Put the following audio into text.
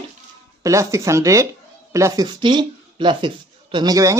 Plus 600 plus 60 plus 6, तो इसमें क्या हो जाएंगे?